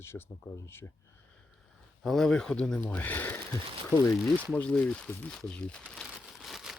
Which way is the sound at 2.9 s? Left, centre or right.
Left.